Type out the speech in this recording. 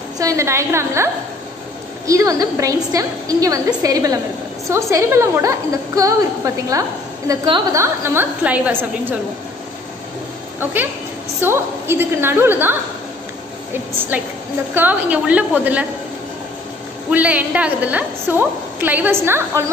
So இந்த டயக்ராமில் இது வந்து பிரெயின் ஸ்டெம், இங்கே வந்து செரிபெல்லம் இருக்குது. ஸோ செரிபெல்லமோட இந்த கர்வ் இருக்குது பார்த்தீங்களா, இந்த கர்வ் தான் நம்ம கிளைவஸ் அப்படின்னு சொல்லுவோம். ஓகே, ஸோ இதுக்கு நடுவில் தான் it's like இந்த கர்வ் இங்கே உள்ளே போகுதுல்ல, உள்ளே எண்ட் ஆகுதுல்ல. So கிளைவஸ்னால் almost.